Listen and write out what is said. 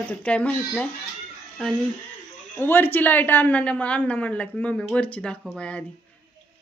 काय माहीत नाही. आणि वरची लाईट अण्णा म्हणला की मम्मी वरची दाखव बाय आधी.